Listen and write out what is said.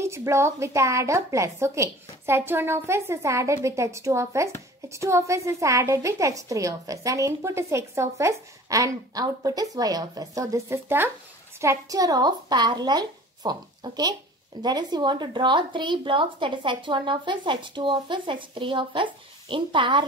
Each block with adder plus. Okay, so H1 of S is added with H2 of S, H2 of S is added with H3 of S, and input is X of S and output is Y of S. So this is the structure of parallel form. Okay, that is, you want to draw three blocks, that is H1 of S, H2 of S, H3 of S in parallel.